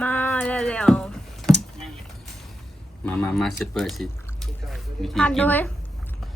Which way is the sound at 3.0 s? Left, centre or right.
Centre.